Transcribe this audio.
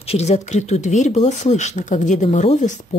Через открытую дверь было слышно, как Деда Мороза.